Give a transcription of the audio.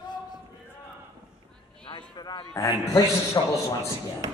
And places couples once again.